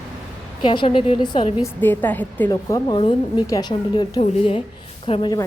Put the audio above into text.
Cash on delivery service देत आहेत ते लोक, म्हणून मी cash on delivery ठेवलेली आहे. खरं म्हणजे.